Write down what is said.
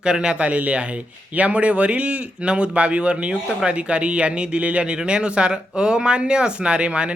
करण्यात आलेले आहे. यामुळे वरील नमूद बाबीवर नियुक्त प्राधिकारी यांनी दिलेल्या निर्णयानुसार अमान्य असणारे.